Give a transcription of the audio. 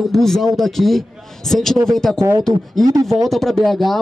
Um busão daqui, 190 conto, ida e volta pra BH,